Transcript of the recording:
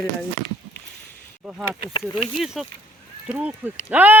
Багато сироїжок, трухлих. А!